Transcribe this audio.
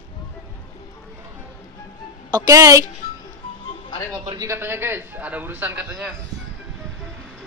Oke. Ada yang mau pergi katanya guys, ada urusan katanya.